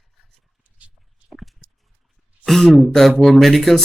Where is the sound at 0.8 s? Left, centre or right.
Right.